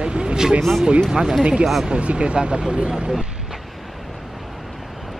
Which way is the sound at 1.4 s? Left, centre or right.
Right.